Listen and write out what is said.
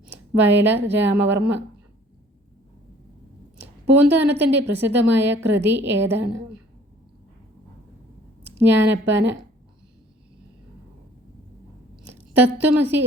വയലാർ രാമവർമ്മ. പൂന്താനത്തിന്റെ പ്രസിദ്ധമായ കൃതി ഏതാണ്? ജ്ഞാനപ്പാന. തത്വമസി.